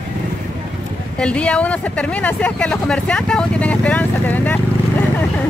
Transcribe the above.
El día 1 se termina, así es que los comerciantes aún tienen esperanza de vender.